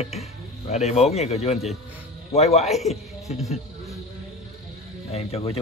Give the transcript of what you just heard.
Mã D4 nha cô chú anh chị. Quái quái. Đây em cho cô chú.